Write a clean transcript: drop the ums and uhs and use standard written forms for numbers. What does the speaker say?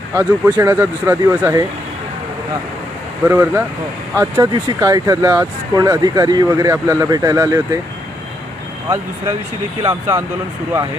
आज उपोषणाचा दुसरा दिवस आहे, बरोबर ना? हो. आजच्या दिवशी काय ठरलं? आज कोण अधिकारी वगैरे आपल्याला भेटायला आले होते? आज दुसऱ्या दिवशी देखील आमचं आंदोलन सुरू आहे.